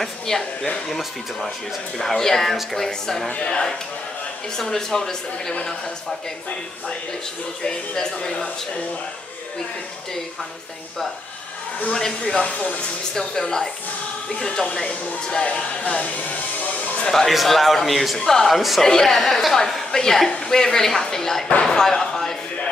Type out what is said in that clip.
Yeah. Yeah, you must be delighted with how everything's going. We're so happy. Like, if someone had told us that we're going to win our first 5 games, that would like literally be the dream. There's not really much more we could do, kind of thing. But we want to improve our performances. We still feel like we could have dominated more today. That is loud music. But, I'm sorry. Yeah, no, it's fine. But yeah, we're really happy. Like 5 out of 5.